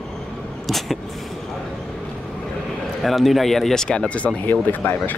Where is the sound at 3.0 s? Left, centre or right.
Centre; by 4.4 s left.